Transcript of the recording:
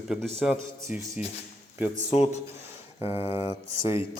50, ці всі 500, цей.